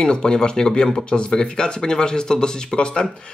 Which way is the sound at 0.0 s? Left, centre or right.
Left.